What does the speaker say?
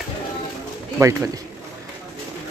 White वाली।